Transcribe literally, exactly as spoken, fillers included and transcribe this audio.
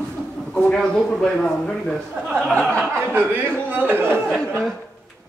Dan kom ik aan het loopprobleem aan, dat is ook niet best. In de regel wel, ja.